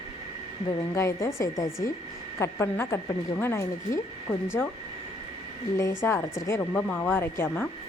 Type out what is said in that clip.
இப்போ வெங்காயத்தை சேர்த்தாச்சு. கட் பண்ணால் கட் பண்ணிக்கோங்க. நான் இன்றைக்கி கொஞ்சம் லேசாக அரைச்சிருக்கேன், ரொம்ப மாவாக அரைக்காமல்.